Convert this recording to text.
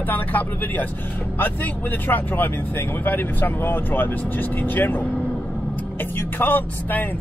I've done a couple of videos. I think with the truck driving thing, and we've had it with some of our drivers, just in general, if you can't stand